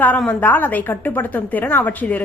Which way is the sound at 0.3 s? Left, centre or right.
Left.